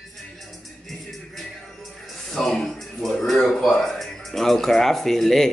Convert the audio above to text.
Something, what, real quiet. Okay, I feel that.